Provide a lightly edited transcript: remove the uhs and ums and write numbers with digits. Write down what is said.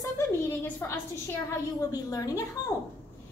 Of the meeting is for us to share how you will be learning at home.